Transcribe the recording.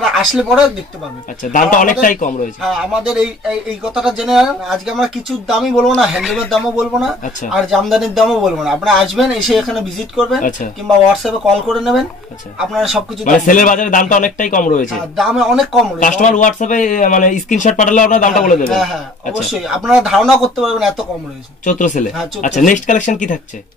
আসলে পরে দেখতে পাবেন। আচ্ছা, দামটা অনেকটাই কম রয়েছে। হ্যাঁ, আমাদের এই কথাটা জেনে আজকে আমরা কিছু দামই বলবো না, হ্যান্ডলুমের দামও বলবো না, আর জামদানির দামও বলবো না। আপনারা আসবেন, এসে এখানে ভিজিট করবেন, কিংবা হোয়াটসঅ্যাপে কল করে নেবেন। আপনারা সবকিছু মানে সেলের বাজারে দামটা অনেকটাই কম রয়েছে। হ্যাঁ, দামে অনেক কম রয়েছে। কাস্টমার হোয়াটসঅ্যাপে মানে স্ক্রিনশট পাঠালে আপনারা দামটা বলে দেবেন। হ্যাঁ হ্যাঁ, অবশ্যই আপনারা ধারণা করতে পারবেন এত কম রয়েছে চৈত্র সেলে। আচ্ছা, নেক্সট কালেকশন কি থাকছে?